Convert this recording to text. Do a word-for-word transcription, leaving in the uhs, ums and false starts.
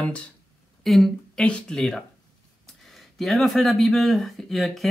In Echtleder. Die Elberfelder Bibel, ihr kennt